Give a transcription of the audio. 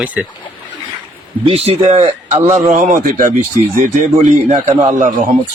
হয়েছে? বৃষ্টিতে আল্লাহর রহমত, এটা বৃষ্টি যেটা বলি না কেন আল্লাহর রহমত।